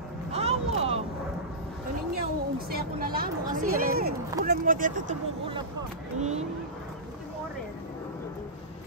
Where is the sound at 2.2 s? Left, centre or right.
Right.